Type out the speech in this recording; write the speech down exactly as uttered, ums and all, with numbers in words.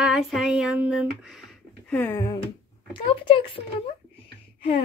Sen yandın. Hmm. Ne yapacaksın bana?